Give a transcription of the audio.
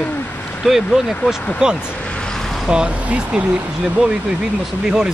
To je bilo nekoč pokonci. Pa tisti žlebovi, ko jih vidimo, so bili gor.